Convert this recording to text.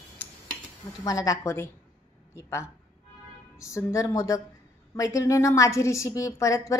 मग तुम्हाला दाखवते. हे पहा, सुंदर मोदक. मैत्रिणींना माझी रेसिपी परत परत.